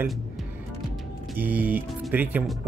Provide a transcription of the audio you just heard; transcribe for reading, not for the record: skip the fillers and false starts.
И в третьем